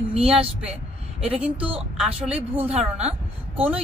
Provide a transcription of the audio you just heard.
নিয়ে আসবে, এটা কিন্তু আসলেই ভুল ধারণা। কোনো